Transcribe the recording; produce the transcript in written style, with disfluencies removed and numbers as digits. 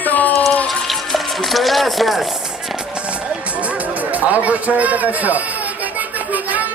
Muchas gracias. Vamos a escuchar esta canción.